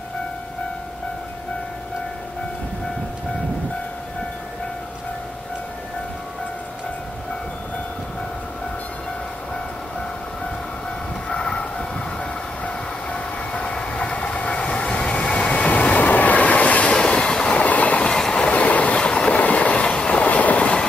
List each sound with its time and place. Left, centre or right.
11.2 s vehicle: left
12.2 s train: left
13.7 s vehicle: centre
14.1 s vehicle: left
14.6 s train: left
15.6 s vehicle: left
16.9 s train: left
17.6 s train: left
18.0 s train: centre
18.5 s vehicle: left
18.9 s train: left
19.4 s train: left
19.7 s train: left
20.2 s train: left